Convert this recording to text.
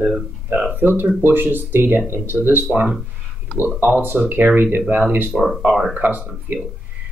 The filter pushes data into this form. It will also carry the values for our custom field.